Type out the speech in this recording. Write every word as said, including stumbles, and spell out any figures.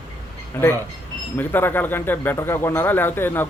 అంటే మిగతా రకాల కంటే బెటర్గా కొన్నారా, లేకపోతే నాకు?